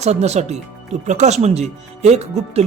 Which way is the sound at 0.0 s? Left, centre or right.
Centre.